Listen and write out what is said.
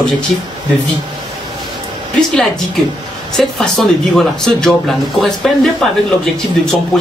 Objectif de vie. Puisqu'il a dit que cette façon de vivre-là, ce job-là, ne correspondait pas avec l'objectif de son projet.